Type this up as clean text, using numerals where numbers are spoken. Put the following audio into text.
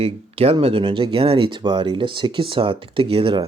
Gelmeden önce genel itibariyle 8 saatlikte gelir.